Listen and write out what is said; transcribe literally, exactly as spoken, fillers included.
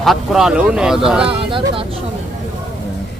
Hat kora lo ne. Aadhaar. Aadhaar card সমেত।